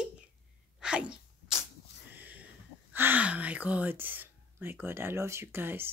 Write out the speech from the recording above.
Hi. Ah, my God. My God, I love you guys.